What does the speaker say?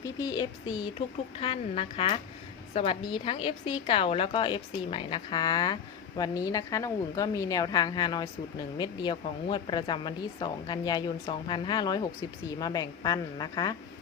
พี่ๆ FC ทุกๆท่านนะคะ สวัสดีทั้ง FC เก่าแล้วก็ FC ใหม่นะคะ วันนี้นะคะน้องอุ่นก็มีแนวทางฮานอยสูตร 1 เม็ดเดียวของงวดประจำวันที่ 2 กันยายน 2564 มาแบ่งปันนะคะ